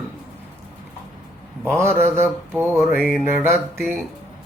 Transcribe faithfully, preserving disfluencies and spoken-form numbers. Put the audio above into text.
பாரத போரை நடத்தி.